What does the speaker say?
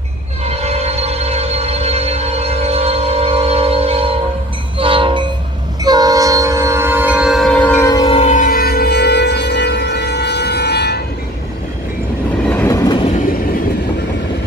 (no speech)